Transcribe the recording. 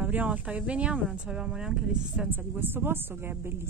La prima volta che veniamo non sapevamo neanche l'esistenza di questo posto, che è bellissimo.